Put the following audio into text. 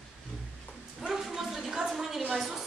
Vă rog frumos, ridicați mâinile mai sus.